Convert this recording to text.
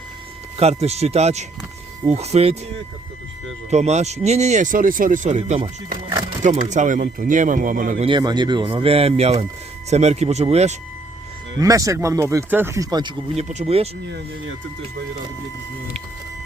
Kartę szczytać, uchwyt. Nie, karta to świeża. Tomasz. Nie, nie, nie, sorry, sorry, sorry, Tomasz. To mam całe, mam to. Nie mam łamanego, nie ma, nie było. No wiem, miałem. Cemerki potrzebujesz? Meszek mam nowy, chcesz? Hiszpan ci kupił, nie potrzebujesz? Nie, nie, nie, tym też daję radę biegi zmienić.